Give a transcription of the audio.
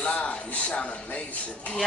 You sound amazing.